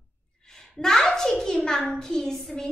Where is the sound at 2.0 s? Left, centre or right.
Centre.